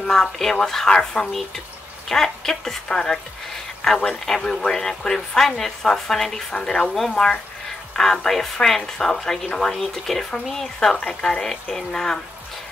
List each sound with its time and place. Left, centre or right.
0.0 s a woman's voice: centre
6.5 s a woman's voice: centre
11.0 s speech: left
11.2 s a woman's voice: centre